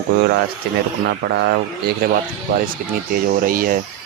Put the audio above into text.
को रास्ते में रुकना पड़ा। देख रहे बात बारिश कितनी तेज़ हो रही है।